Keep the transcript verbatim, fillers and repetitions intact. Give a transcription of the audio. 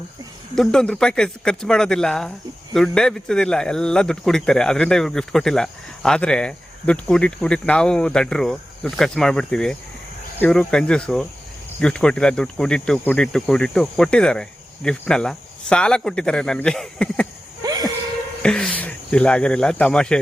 ದುಡ್ಡು ಒಂದು ರೂಪಾಯಿ ಖರ್ಚು ಖರ್ಚು ಮಾಡೋದಿಲ್ಲ, ದುಡ್ಡೇ ಬಿಚ್ಚೋದಿಲ್ಲ, ಎಲ್ಲ ದುಡ್ಡು ಕುಡಿತಾರೆ. ಅದರಿಂದ ಇವ್ರು ಗಿಫ್ಟ್ ಕೊಟ್ಟಿಲ್ಲ. ಆದರೆ ದುಡ್ಡು ಕೂಡಿಟ್ಟು ಕೂಡಿಟ್ಟು ನಾವು ದಡ್ರು, ದುಡ್ಡು ಖರ್ಚು ಮಾಡಿಬಿಡ್ತೀವಿ. ಇವರು ಕಂಜೂಸು, ಗಿಫ್ಟ್ ಕೊಟ್ಟಿಲ್ಲ. ದುಡ್ಡು ಕೂಡಿಟ್ಟು ಕೂಡಿಟ್ಟು ಕೂಡಿಟ್ಟು ಕೊಟ್ಟಿದ್ದಾರೆ ಗಿಫ್ಟ್ನೆಲ್ಲ, ಸಾಲ ಕೊಟ್ಟಿದ್ದಾರೆ ನನಗೆ. ಇಲ್ಲ, ಹಾಗೇನಿಲ್ಲ, ತಮಾಷೆ.